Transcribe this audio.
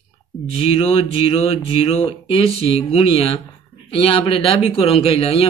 0 0 0 80 ગુણ્યા, અહીંયા આપણે ડાબી કોર અંકાયેલા, અહીંયા.